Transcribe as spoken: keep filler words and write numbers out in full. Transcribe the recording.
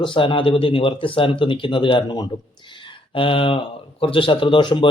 സ്ഥാനാധിപതി നിവർത്തി സ്ഥാനത്ത് നിൽക്കുന്നത് കാരണം കൊണ്ടും കുറച്ച് ശത്രുദോഷം.